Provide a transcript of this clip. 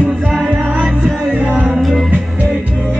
Sayang, sayang.